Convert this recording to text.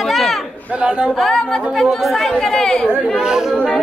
मत कंजूसाई करे।